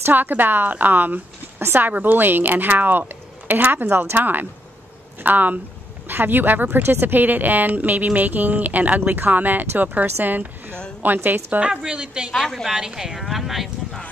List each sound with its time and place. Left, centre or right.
0.0 s speech: right
11.6 s a woman's voice: centre
12.3 s a woman's voice: centre
12.6 s speech: centre